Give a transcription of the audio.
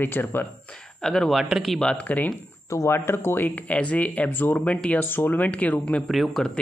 पर। अगर वाटर की बात करें तो वाटर को एक as a absorbent या सोलवेंट के रूप में प्रयोग करते।